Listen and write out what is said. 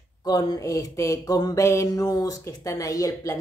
con Venus, que están ahí el planeta.